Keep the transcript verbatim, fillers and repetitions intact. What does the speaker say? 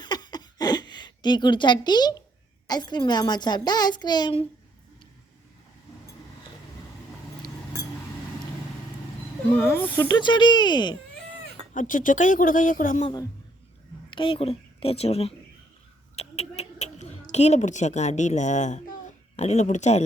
Tea குடிச்சா tea, ice cream வேகமாக சாப்பிட்டா ஐஸ்கிரீம். அம்மா சுற்றுச்செடி. அச்சோ, கையை கொடு, கையை கொடு, அம்மா பாரு, கையை கொடு, தேய்ச்சி விட்றேன். கீழே பிடிச்சாக்கா, அடியில் அடியில் பிடிச்சா.